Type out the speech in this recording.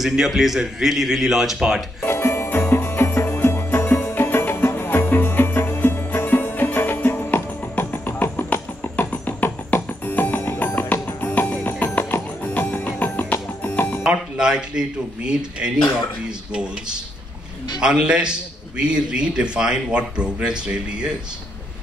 India plays a really, really large part. Not likely to meet any of these goals unless we redefine what progress really is.